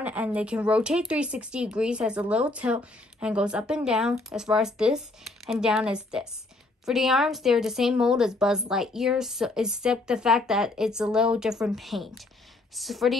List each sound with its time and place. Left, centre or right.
0.0 s speech: centre